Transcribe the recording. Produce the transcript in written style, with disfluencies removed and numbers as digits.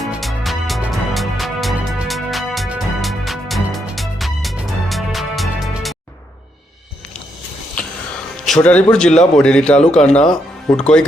છોટાઉદેપુર જિલ્લા બોડેલી તાલુકાના ઉટકોઈ.